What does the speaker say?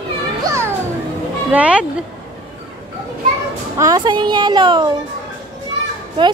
Red? Ah, saan yung yellow?